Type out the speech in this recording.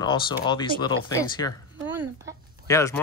Also, all these little things here. More in the back. Yeah, there's more.